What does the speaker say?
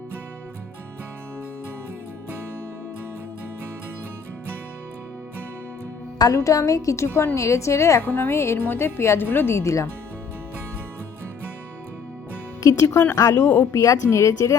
আলুটা আমি কিছুক্ষণ নেড়ে চেড়ে এখন আমি এর মধ্যে পেঁয়াজগুলো দিয়ে দিলাম। কিছুক্ষণ আলু ও পেঁয়াজ নেড়ে চেড়ে।